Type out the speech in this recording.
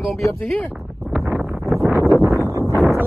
Gonna be up to here.